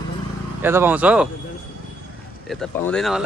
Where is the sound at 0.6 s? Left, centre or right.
Centre.